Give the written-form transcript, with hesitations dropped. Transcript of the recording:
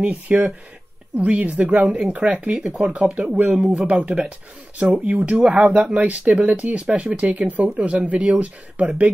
Here reads the ground incorrectly, the quadcopter will move about a bit. So you do have that nice stability, especially for taking photos and videos, but a big